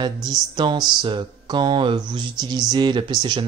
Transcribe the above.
À distance quand vous utilisez la PlayStation.